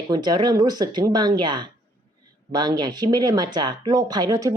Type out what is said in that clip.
คุณจะเริ่มรู้สึกถึงบางอย่าง บางอย่างที่ไม่ได้มาจากโลกภายนอกที่